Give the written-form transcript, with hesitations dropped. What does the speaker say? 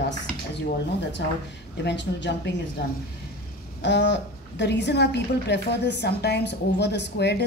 As you all know, that's how dimensional jumping is done. The reason why people prefer this sometimes over the square